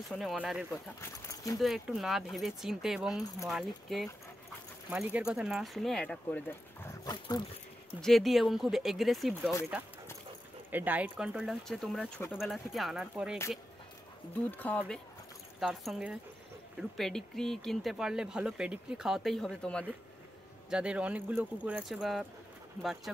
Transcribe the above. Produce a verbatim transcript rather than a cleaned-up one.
শোনে অনারের কথা, কিন্তু একটু না ভেবে চিনতে এবং মালিককে মালিকের কথা না শুনে অ্যাটাক করে দেয়। খুব জেদি এবং খুব এগ্রেসিভ ডগ এটা। এর ডায়েট কন্ট্রোলটা হচ্ছে তোমরা ছোটোবেলা থেকে আনার পরে একে দুধ খাওয়াবে, তার সঙ্গে একটু পেডিগ্রি কিনতে পারলে ভালো, পেডিগ্রি খাওয়াতেই হবে তোমাদের যাদের অনেকগুলো কুকুর আছে বা বাচ্চা।